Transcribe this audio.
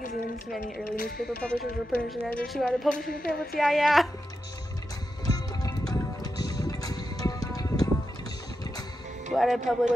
Magazines. Many early newspaper publishers were printers and editors who added publishing pamphlets. Yeah. Who added public.